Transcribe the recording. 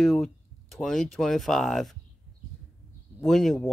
2025 Winnie.